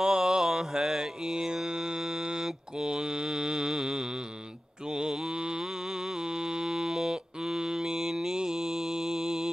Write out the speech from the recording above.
إن كنتم مؤمنين.